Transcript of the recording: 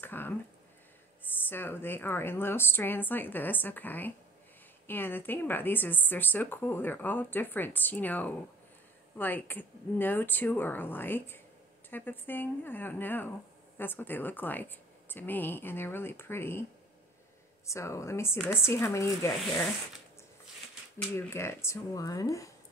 Come. So they are in little strands like this, okay. And the thing about these is they're so cool. They're all different, you know, like no two are alike type of thing. I don't know. That's what they look like to me, and they're really pretty. So let me see. Let's see how many you get here. You get one.